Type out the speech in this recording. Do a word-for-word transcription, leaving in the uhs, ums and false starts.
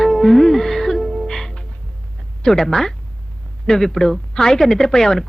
మ్మ్. చూడమ్మా, నువ్విప్పుడు హాయిగా నిద్రపోయావనుకో.